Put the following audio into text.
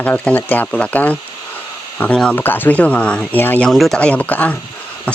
Kalau kita nak test lampu belakang, kena buka switch tu. Yang undur tak payah buka ah.